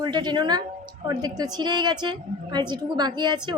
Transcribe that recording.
উল্টে টেনো না, অর্ধেক তো ছিঁড়েই গেছে, আর যেটুকু বাকি আছে।